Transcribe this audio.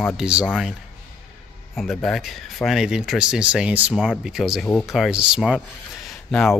Design on the back. Find it interesting saying smart because the whole car is smart. Now,